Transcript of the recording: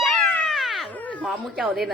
จ้า หอมหมู่เจ้าเด้นะ